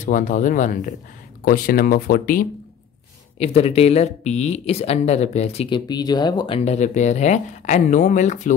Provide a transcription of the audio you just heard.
1100। Question number 40, if the retailer P is under repair, ठीक है, P जो है वो अंडर रिपेयर है, and no milk flow.